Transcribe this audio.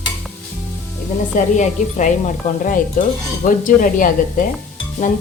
ಇದನ್ನು ಸರಿಯಾಗಿ ಫ್ರೈ ಮಾಡಿಕೊಂಡ್ರೆ ಆಯಿತು, ಗೊಜ್ಜು ರೆಡಿ ಆಗುತ್ತೆ. ನಂತರ.